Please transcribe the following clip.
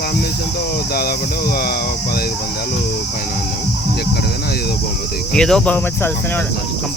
కాంబినేషన్తో దాదాపు అంటే ఒక 15 పందాలు పైన ఆడినాం. ఎక్కడ పోయినా ఏదో బహుమతి. ఏదో బహుమతి సాధిస్తూనే.